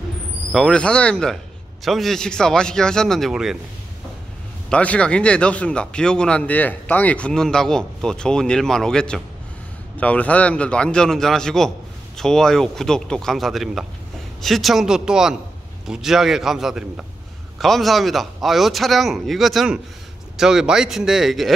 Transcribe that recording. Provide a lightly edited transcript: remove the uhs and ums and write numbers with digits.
자, 우리 사장님들 점심 식사 맛있게 하셨는지 모르겠네. 날씨가 굉장히 덥습니다. 비 오고 난 뒤에 땅이 굳는다고 또 좋은 일만 오겠죠. 자, 우리 사장님들도 안전운전 하시고 좋아요, 구독도 감사드립니다. 시청도 또한 무지하게 감사드립니다. 감사합니다. 아, 요 차량 이것은 저기 마이티인데 이게.